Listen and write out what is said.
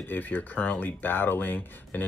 If you're currently battling an